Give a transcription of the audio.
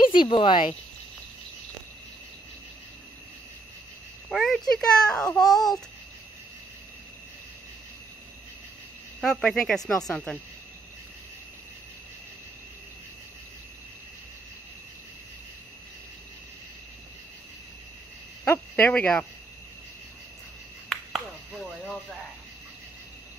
Easy boy. Where'd you go, Holt? Oh, I think I smell something. Oh, there we go. Good boy, Holt.